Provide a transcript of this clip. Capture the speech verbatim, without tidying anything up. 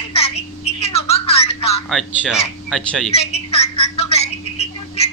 Verification होगा card का। अच्छा अच्छा जी। क्रेडिट कार्ड का, तो वेरिफिकेशन के लिए।